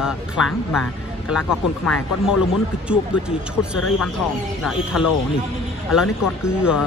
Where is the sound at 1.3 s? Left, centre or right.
Centre.